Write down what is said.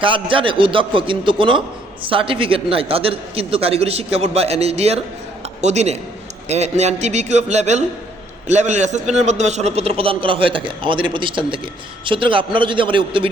কাজ জানে ও দক্ষ কিন্তু কোনো সার্টিফিকেট নাই, তাদের কিন্তু কারিগরি শিক্ষা বোর্ড বা এনএসডি এর অধীনে এনটিভিকিউএফ লেভেলের অ্যাসেসমেন্টের মাধ্যমে সনদপত্র প্রদান করা হয়ে থাকে আমাদের এই প্রতিষ্ঠান থেকে। সুতরাং আপনারা যদি আমার এই উক্ত